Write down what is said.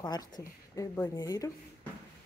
Quarto e banheiro.